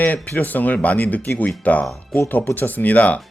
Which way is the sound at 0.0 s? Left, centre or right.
Left.